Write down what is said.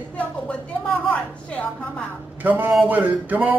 Itself, but what's in my heart shall come out. Come on with it. Come on.